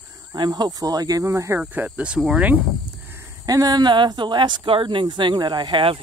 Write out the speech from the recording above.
I'm hopeful. I gave him a haircut this morning. And then the last gardening thing that I have